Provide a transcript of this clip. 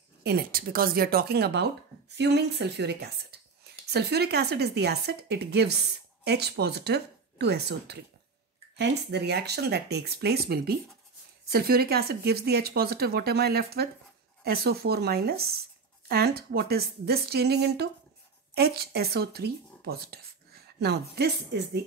in it because we are talking about fuming sulfuric acid. Sulfuric acid is the acid, it gives H positive to SO3. Hence, the reaction that takes place will be sulfuric acid gives the H positive. What am I left with? SO4 minus. And what is this changing into? HSO3 positive. Now, this is the